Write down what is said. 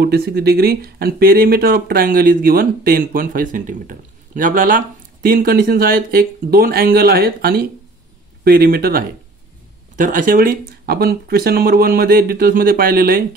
46 degree and perimeter of triangle is given 10.5 centimeter. म्हणजे आपल्याला तीन कंडिशन्स आहेत, एक दोन अँगल आहेत आणि पेरीमीटर आहे. तर अशा वेळी आपण क्वेश्चन नंबर 1मध्ये डिटेल्समध्ये पाहिलेलं आहे.